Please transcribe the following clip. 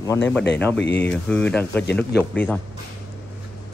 Còn nếu mà để nó bị hư đang có chỉ nước dục đi thôi.